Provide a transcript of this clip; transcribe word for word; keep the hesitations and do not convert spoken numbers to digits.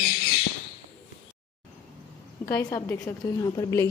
Guys आप देख सकते हो यहाँ पर ब्लैक।